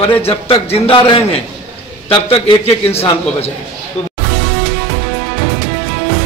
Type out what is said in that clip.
अरे जब तक जिंदा रहेंगे तब तक एक एक इंसान को बचाएंगे।